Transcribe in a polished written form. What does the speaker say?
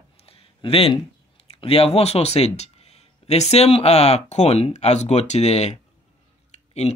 Then they have also said the same cone has got the